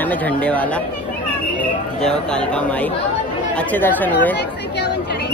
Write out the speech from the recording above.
हमें झंडे वाला, तो जय हो कालका माई, अच्छे दर्शन हुए।